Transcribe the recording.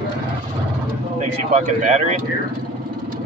Think she fucking battery?